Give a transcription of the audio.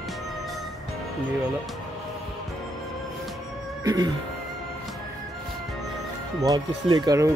ये वाला वॉक इसलिए कर रहा हूँ।